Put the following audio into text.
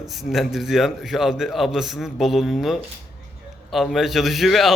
Sinirlendirdiği an şu ablasının balonunu almaya çalışıyor ve